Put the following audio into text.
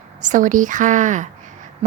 สวัสดีค่ะ